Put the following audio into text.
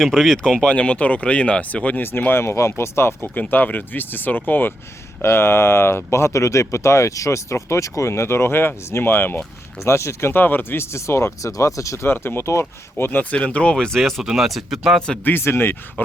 Всім привіт, компанія Мотор Україна. Сьогодні знімаємо вам поставку кентаврів 240-х. Багато людей питають, щось з трьохточкою, недороге, знімаємо. Значить, кентавр 240 — це 24-й мотор, одноциліндровий ЗС 1115, дизельний.